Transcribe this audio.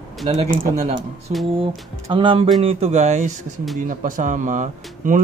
Lalagyan ko na lang. So, ang number nito guys, kasi hindi napasama,